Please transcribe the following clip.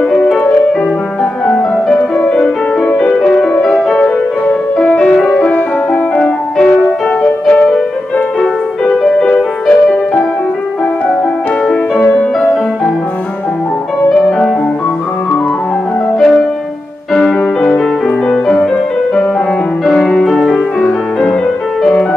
(no speech)